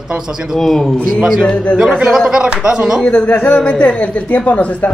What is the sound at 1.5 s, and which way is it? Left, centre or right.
Speech, left.